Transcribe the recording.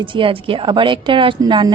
আজকে আবার একটা রান্না।